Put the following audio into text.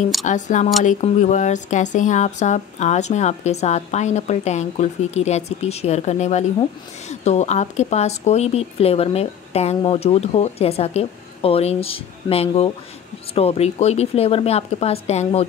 अस्सलाम वालेकुम व्यूअर्स, कैसे हैं आप सब। आज मैं आपके साथ पाइनएप्पल टैंग कुल्फ़ी की रेसिपी शेयर करने वाली हूँ। तो आपके पास कोई भी फ्लेवर में टैंग मौजूद हो, जैसा कि orange, mango, strawberry, कोई भी फ्लेवर में आपके पास टैंग मौजूद।